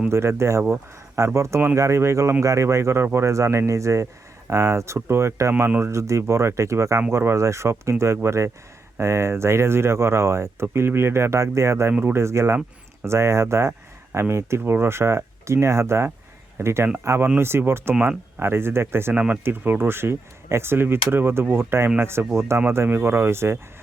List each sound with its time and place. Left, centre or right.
0.1 s speech: right
17.3 s speech: right